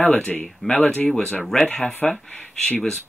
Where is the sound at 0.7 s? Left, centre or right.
Left.